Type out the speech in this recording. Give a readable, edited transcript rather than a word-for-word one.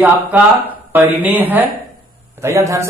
आपका परिणय है, बताइए आप ध्यान से।